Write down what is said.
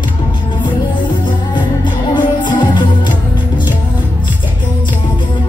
바람을 타고 번져 시작한 작은.